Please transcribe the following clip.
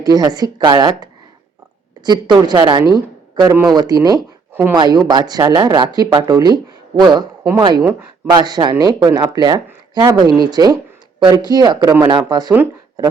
ऐतिहासिक काळात चित्तोडच्या राणी कर्मवतीने हुमायूं बादशाला राखी पाठवली व हुमायूं बादशाहने पण आपल्या ह्या बहिणीचे परकीय आक्रमणापासून.